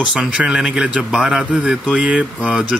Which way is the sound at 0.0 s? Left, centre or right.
Centre.